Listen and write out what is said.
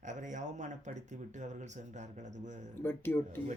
அவரை அவமானப்படுத்தி விட்டு அவர்கள் சென்றார்கள். அது வெட்டி ஒட்டி.